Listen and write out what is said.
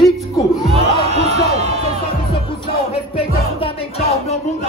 Mítico. Ai, cuzão, cê sabe, seu cuzão, respeito é fundamental, meu mundo.